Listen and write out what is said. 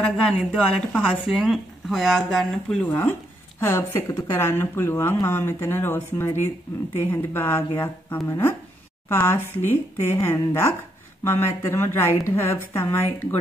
කරගනිද්දි ඔයාලට පහසුවෙන් හොයාගන්න පුළුවන්. හර්බ්ස් එකතු කරන්න පුළුවන්. මම මෙතන රෝස්මරි තේ හැඳි භාගයක් පමණ, පාස්ලි තේ හැන්දක්. මම ඇත්තටම ඩ්‍රයිඩ් හර්බ්ස් තමයි.